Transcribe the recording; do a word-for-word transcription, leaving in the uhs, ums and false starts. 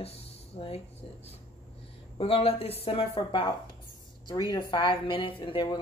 Just like this. We're gonna let this simmer for about three to five minutes, and then we're